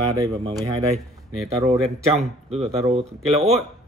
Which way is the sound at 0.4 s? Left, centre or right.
Centre.